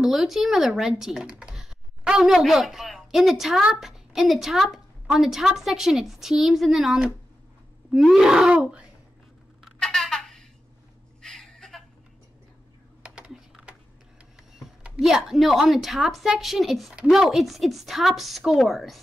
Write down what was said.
Blue team or the red team? Oh no, look. On the top section it's teams, and then on, no. Yeah, no, on the top section it's, no, it's top scores.